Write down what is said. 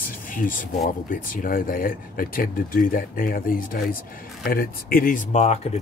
A few survival bits, you know, they tend to do that now these days, and it is marketed.